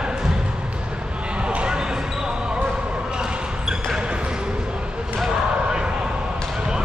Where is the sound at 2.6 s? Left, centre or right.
Centre.